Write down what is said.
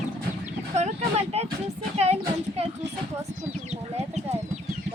కొనుక్కోమంటే చూసే కాయలు మంచి కాయలు చూసే కోసుకుంటున్నా, లేత కాయలు.